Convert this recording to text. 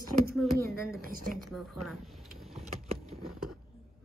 Pistons moving and then the pistons move. Hold on.